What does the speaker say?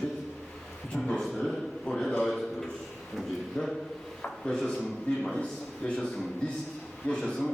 Bütün dostları oraya davet ediyoruz öncelikle. Yaşasın 1 Mayıs, yaşasın DİSK, yaşasın.